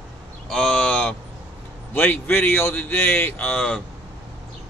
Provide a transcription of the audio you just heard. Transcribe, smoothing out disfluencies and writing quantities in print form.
Late video today.